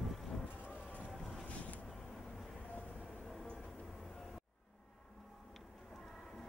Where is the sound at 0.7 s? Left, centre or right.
Left.